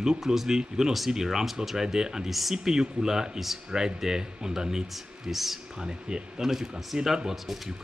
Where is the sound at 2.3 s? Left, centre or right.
Centre.